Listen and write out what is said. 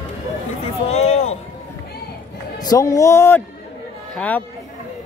พี่ซีโฟ ทรงวุฒิ ครับ